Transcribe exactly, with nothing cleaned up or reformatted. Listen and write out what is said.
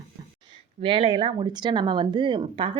வேலையெல்லாம் முடிச்சுட்டு நம்ம வந்து பகல்.